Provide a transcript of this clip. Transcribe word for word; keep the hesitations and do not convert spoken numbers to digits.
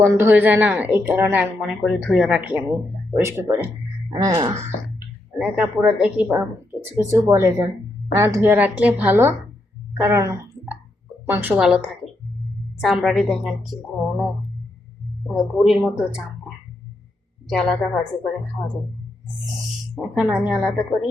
গন্ধ হয়ে যায় না, এই কারণে আমি মনে করি ধুয়ে রাখি আমি পরিষ্কার করে। মানে অনেক আপুরা দেখি বা কিছু কিছু বলে যে না, ধুয়ে রাখলে ভালো, কারণ মাংস ভালো থাকে। চামড়াটি দেখেন কি ঘন, মানে বুড়ির মতো চামড়া, যে আলাদা ভাজি করে খাওয়া যাবে। এখন আমি আলাদা করি।